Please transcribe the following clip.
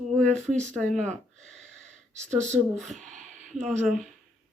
Spróbuję freestyle na 100 subów. Może.